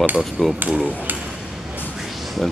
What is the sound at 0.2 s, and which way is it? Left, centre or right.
Speech, centre.